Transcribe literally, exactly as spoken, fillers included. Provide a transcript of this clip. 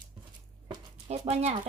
เฮ็ดบ่ยาก